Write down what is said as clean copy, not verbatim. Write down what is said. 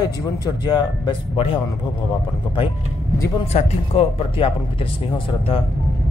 ଜୀବନଚର୍ଯ୍ୟା ବେଶ ବଢ଼ିଆ ଅନୁଭବ ହେବ ଆପଣଙ୍କ ପାଇଁ। ଜୀବନ ସାଥୀଙ୍କ ପ୍ରତି ଆପଣଙ୍କ ଭିତରେ ସ୍ନେହ ଶ୍ରଦ୍ଧା।